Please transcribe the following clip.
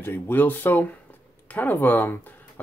J. Will. So, kind of a